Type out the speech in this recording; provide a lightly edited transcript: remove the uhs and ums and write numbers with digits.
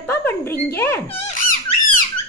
பண்றீங்க?